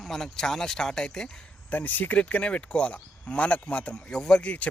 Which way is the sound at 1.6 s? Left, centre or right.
Left.